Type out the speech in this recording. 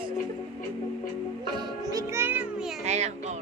Hindi ko alam yan. Ay, lang ko.